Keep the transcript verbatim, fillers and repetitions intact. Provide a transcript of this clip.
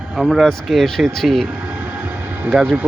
আমরা আজকে এসেছি গাজীপুর।